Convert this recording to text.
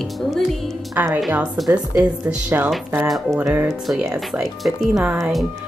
Liddy. All right, y'all, so this is the shelf that I ordered. So yeah, it's like 59.